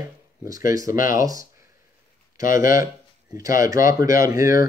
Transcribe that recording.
In this case, the mouse. Tie that. You tie a dropper down here.